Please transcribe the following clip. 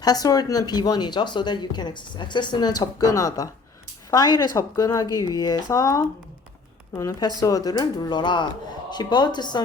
패스워드는 비번이죠. So that you can access. Access는 접근하다. 파일에 접근하기 위해서 너는 패스워드를 눌러라. She bought some.